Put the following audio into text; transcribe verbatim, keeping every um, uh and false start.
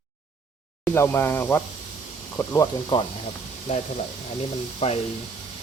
เรามาวัด ขดลวดกันก่อนนะครับ ได้เท่าไหร่ อันนี้มันไฟ